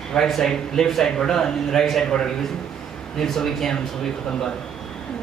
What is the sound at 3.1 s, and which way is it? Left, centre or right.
Speech, centre.